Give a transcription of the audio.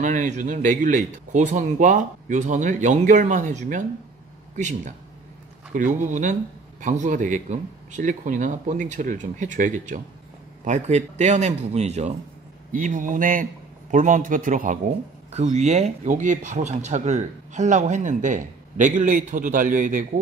변환해주는 레귤레이터, 그 선과 요 선을 연결만 해주면 끝입니다. 그리고 이 부분은 방수가 되게끔 실리콘이나 본딩 처리를 좀 해줘야겠죠. 바이크에 떼어낸 부분이죠. 이 부분에 볼 마운트가 들어가고 그 위에 여기에 바로 장착을 하려고 했는데 레귤레이터도 달려야 되고.